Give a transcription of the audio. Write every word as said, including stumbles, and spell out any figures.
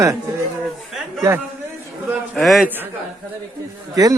Gel. Evet. Gelin.